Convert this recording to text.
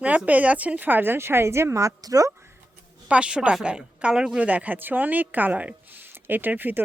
আপনারা পেয়ে যাচ্ছেন ফারজান শাড়ি যে মাত্র 500 টাকায়। কালারগুলো দেখাচ্ছি, অনেক কালার এটার ভিতর।